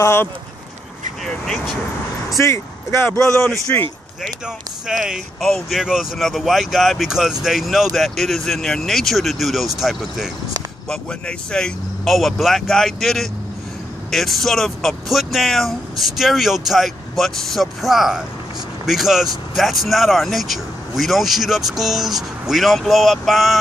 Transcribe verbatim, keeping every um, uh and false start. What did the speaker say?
Um, Their nature. See, I got a brother on the street. They don't say, oh, there goes another white guy, because they know that it is in their nature to do those type of things. But when they say, oh, a black guy did it, it's sort of a put down stereotype, but surprise, because that's not our nature. We don't shoot up schools. We don't blow up bombs.